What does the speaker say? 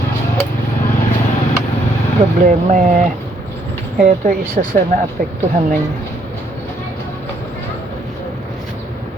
Problema eh, ito isa sa naapektuhan na niya.